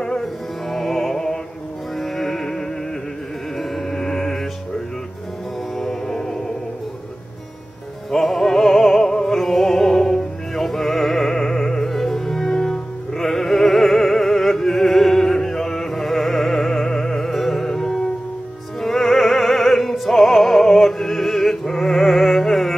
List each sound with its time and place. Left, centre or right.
0.2 s music: centre
5.8 s music: centre
6.1 s music: centre
8.1 s music: centre
13.2 s opera: centre